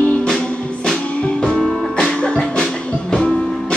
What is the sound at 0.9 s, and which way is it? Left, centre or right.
Music, centre.